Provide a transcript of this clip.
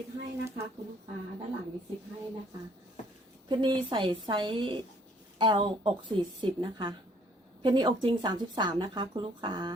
ให้นะคะ คุณลูกค้าด้านหลังมีซิปให้นะคะ เพนนีใส่ไซส์ L อก 40 นะคะ เพนนีอกจริง 33 นะคะ คุณลูกค้า